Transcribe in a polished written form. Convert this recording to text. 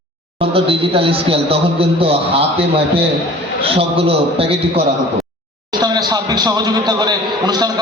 তো digital scale, তখন কিন্তু হাতে মাপে সবগুলো প্যাকেটই করা হতো। অনুষ্ঠানকে সার্বিক সহযোগিতা করে অনুষ্ঠান।